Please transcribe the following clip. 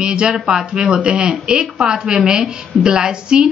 Major pathway होते हैं। एक पाथवे में ग्लाइसिन।